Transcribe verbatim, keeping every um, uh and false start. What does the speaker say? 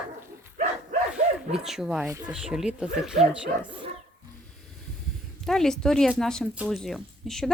Відчувається, що літо закінчилось. Далі історія з нашим Тузією. Нещодавно